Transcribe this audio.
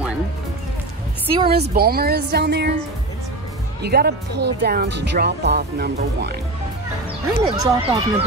One. See where Miss Bulmer is down there? You gotta pull down to drop off number one. I'm at drop off number